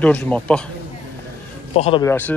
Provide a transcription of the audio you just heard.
400 manat bax. Baxa da bilərsiniz.